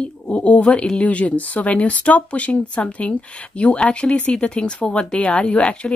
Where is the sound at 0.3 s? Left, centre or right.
Left.